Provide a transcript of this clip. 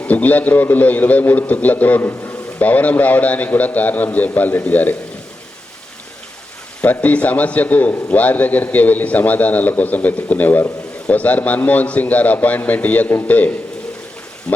తుగ్లక్ రోడ్డులో 23 తుగ్లక్ రోడ్డు భవనం రావడానికి కూడా కారణం జైపాల్ రెడ్డి గారే. ప్రతి సమస్యకు వారి దగ్గరికే వెళ్ళి సమాధానాల కోసం వెతుక్కునేవారు. ఒకసారి మన్మోహన్ సింగ్ గారు అపాయింట్మెంట్ ఇవ్వకుంటే.